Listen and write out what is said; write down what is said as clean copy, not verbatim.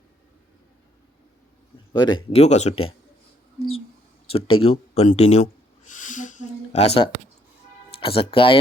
होय रे, घेऊ का सुट्ट्या? सुट्ट्या घेऊ कंटिन्यू. असा असं काय.